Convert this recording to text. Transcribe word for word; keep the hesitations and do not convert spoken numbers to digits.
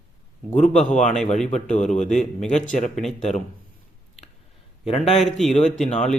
குரு பகவானை வழிபட்டு வருவது மிகச் சிறப்பினை தரும். இரண்டாயிரத்தி இருபத்தி நாலில்.